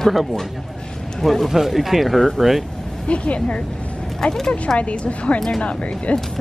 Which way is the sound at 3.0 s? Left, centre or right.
Left.